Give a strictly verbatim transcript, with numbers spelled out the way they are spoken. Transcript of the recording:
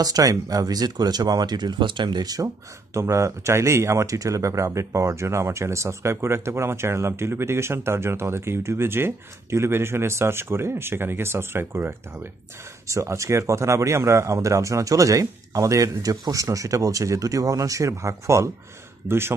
First time visit করেছো বা আমার tutorial first time দেখছো, তোমরা চাইলেই আমার টিউটোরিয়ালের ব্যাপারে আপডেট পাওয়ার জন্য আমার চ্যানেল সাবস্ক্রাইব করে রাখতে পারো। আমার চ্যানেল নাম টিউলিপ এডুকেশন, তার জন্য তোমাদেরকে ইউটিউবে যেয়ে টিউলিপ এডুকেশনে সার্চ করে সেখানে গিয়ে সাবস্ক্রাইব করে রাখতে হবে। সো আজকে আর কথা না বাড়িয়ে আমরা আমাদের আলোচনা চলে যাই। আমাদের যে প্রশ্ন সেটা বলছে যে দুটি ভগ্নাংশের ভাগফল দুই।